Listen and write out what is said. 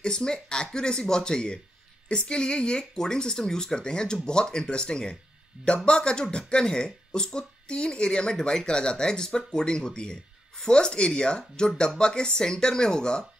इसमें एक्यूरेसी बहुत चाहिए। इसके लिए ये एक coding system use करते हैं जो बहुत इंटरेस्टिंग है। डब्बा का जो ढक्कन है उसको 3 एरिया में डिवाइड करा जाता है जिस पर कोडिंग होती है। फर्स्ट एरिया जो डब्बा के सेंटर में होगा।